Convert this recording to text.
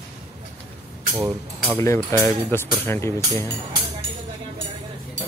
और अगले टायर भी 10% ही बचे हैं।